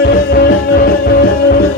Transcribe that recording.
(no speech)